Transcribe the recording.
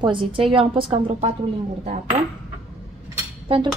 Poziție. Eu am pus cam vreo 4 linguri de apă, pentru